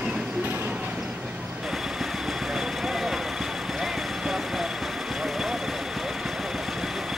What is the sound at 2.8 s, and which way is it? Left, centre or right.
Vehicle, centre.